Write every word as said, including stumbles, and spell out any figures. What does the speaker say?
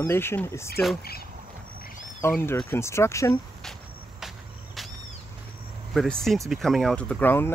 Foundation is still under construction, but it seems to be coming out of the ground.